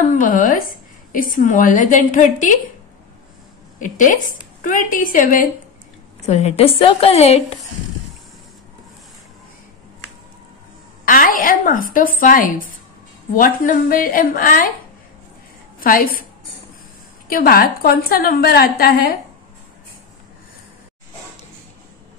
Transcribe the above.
Numbers is smaller than 30? It is 27. So let us circle it. I am after 5. What number am I? 5 के बाद कौन सा number आता है?